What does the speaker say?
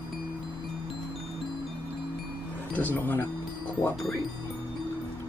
Doesn't want to cooperate.